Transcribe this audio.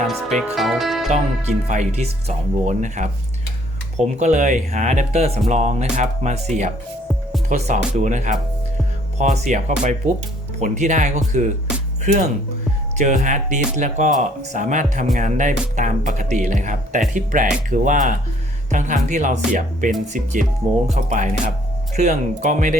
ตามสเปคเขาต้องกินไฟอยู่ที่ 12 โวลต์นะครับ ผมก็เลยหาอะแดปเตอร์สำรองนะครับ มาเสียบ ทดสอบดูนะครับ พอเสียบเข้าไปปุ๊บ ผลที่ได้ก็คือเครื่องเจอฮาร์ดดิสก์แล้วก็สามารถทำงานได้ตามปกติเลยครับ แต่ที่แปลกคือว่าทั้งๆที่เราเสียบเป็น 17 โวลต์เข้าไปนะครับ เครื่องก็ไม่ได้